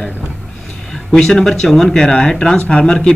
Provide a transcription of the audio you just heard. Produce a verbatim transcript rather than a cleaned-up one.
जाएगा। Question number चौवन कह रहा है ट्रांसफार्मर की।